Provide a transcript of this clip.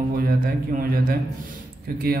हो जाता है। क्यों हो जाता है? क्योंकि।